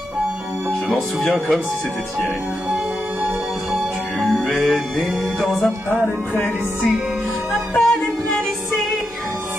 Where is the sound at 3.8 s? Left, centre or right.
Centre.